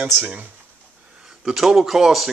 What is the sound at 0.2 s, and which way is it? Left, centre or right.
Speech, right.